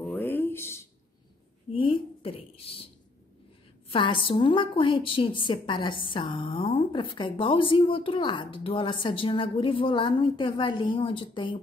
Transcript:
2 e 3. Faço uma correntinha de separação pra ficar igualzinho o outro lado. Dou a laçadinha na agulha e vou lá no intervalinho onde tem o